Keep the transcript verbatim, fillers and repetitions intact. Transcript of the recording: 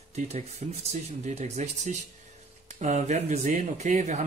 D T E C fünfzig und D T E C sechzig, äh, werden wir sehen, okay, wir haben